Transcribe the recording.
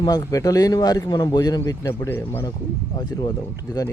మనకు పెట్టలేని వారికి మనం భోజనం పెట్టినప్పుడే మనకు ఆశీర్వాదం ఉంటుంది. కానీ.